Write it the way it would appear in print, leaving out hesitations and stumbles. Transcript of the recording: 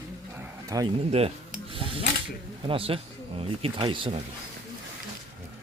다 있는데. 해놨어요? 있긴 다 있어, 나도.